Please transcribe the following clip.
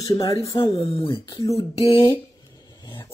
Ṣe máa rí fáwọn ọmọ ẹ̀? Kí ló dé?